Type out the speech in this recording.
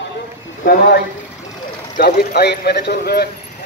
সবাই ট্রাফিক আইন মেনে চলবে।